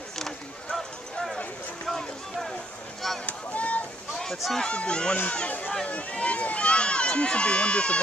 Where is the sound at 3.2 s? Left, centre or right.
Left.